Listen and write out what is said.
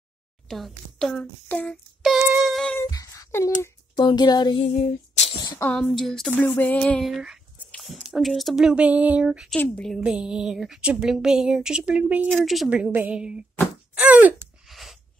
Dun, dun, dun, dun, dun. Won't get out of here. I'm just a blue bear. I'm just a blue bear. Just a blue bear. Just a blue bear. Just a blue bear. Just a blue bear.